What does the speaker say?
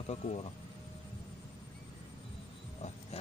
Có cua rồi. Rồi.